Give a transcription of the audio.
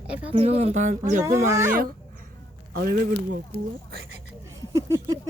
ไอ้ฟ้า มึงต้องทำตาเหลือบขึ้นมาแล้ว เอาเลยไม่เป็นหัวกูวะ